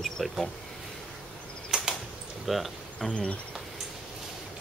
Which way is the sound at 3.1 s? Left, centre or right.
Left.